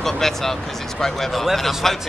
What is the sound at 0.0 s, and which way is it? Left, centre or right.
Speech, centre.